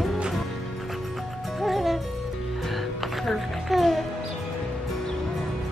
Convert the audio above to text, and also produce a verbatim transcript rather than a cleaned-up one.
Perfect.